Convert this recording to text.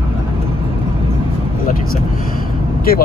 ल ठिक छ, के।